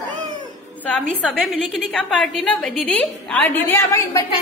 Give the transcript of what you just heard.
চ' আমি চবে মিলি কিনি খাম পাৰ্টি ন দিদি? আৰু দিদিয়ে আমাক ইনভাইট।